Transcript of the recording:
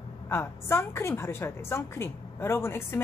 선크림 바르셔야 돼요. 선크림. 여러분 엑스맨.